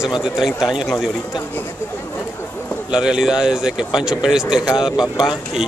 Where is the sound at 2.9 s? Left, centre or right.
Centre.